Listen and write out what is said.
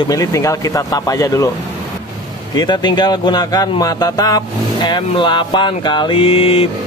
Mili tinggal kita tap aja dulu. Kita tinggal gunakan mata tap M8 kali.